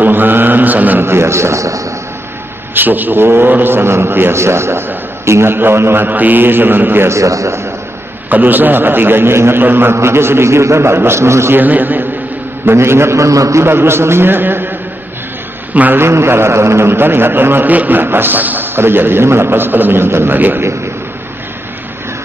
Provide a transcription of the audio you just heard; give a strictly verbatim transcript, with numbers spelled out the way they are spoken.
Tuhan senantiasa, syukur senantiasa, ingat lawan mati senantiasa. Kadusa ketiganya ingat lawan mati aja sedikit udah bagus manusia nih. Banyak ingat lawan mati bagus namanya. Maling karena menyuntan ingat lawan mati, lapas. Kalau jadinya melepas kalau menyuntan lagi.